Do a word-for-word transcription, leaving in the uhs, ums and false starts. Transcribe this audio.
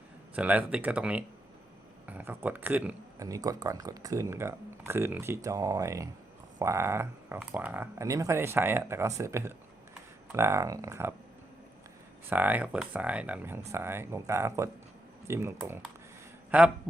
ส่วน right stick ก็ตรงนี้ อ่าก็กดขึ้น อันนี้กดก่อนกดขึ้นก็ขึ้นที่จอย ขวาก็ขวา อันนี้ไม่ค่อยได้ใช้อะแต่ก็เซตไปเถอะ ล่างครับ ซ้ายก็กดซ้ายดันไปทางซ้ายตรงกลางก็กดจิ้มตรงๆ ถ้า